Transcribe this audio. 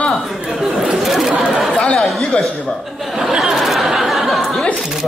咱俩一个媳妇儿。一个媳妇。